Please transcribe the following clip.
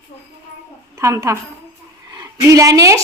थांब थांब. लिलाने.